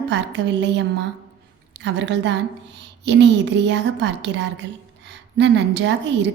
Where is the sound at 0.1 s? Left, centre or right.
Right.